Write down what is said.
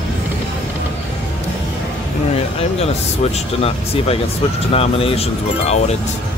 Alright, I'm gonna switch to not see if I can switch denominations without it.